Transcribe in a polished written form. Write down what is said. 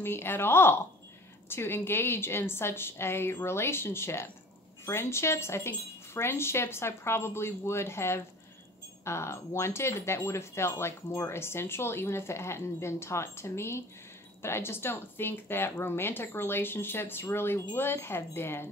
Me at all to engage in such a relationship. Friendships, I think friendships I probably would have wanted. That would have felt like more essential, even if it hadn't been taught to me. But I just don't think that romantic relationships really would have been.